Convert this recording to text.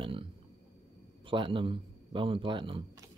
Platinum, Bowman Platinum.